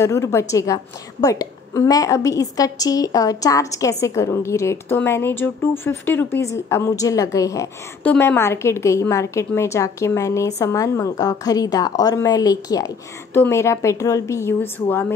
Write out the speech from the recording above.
ज़रूर बचेगा। बट मैं अभी इसका चार्ज कैसे करूँगी रेट? तो मैंने जो 250 रुपीज़ मुझे लगे हैं, तो मैं मार्केट गई, मार्केट में जाके मैंने सामान ख़रीदा और मैं लेके आई, तो मेरा पेट्रोल भी यूज़ हुआ।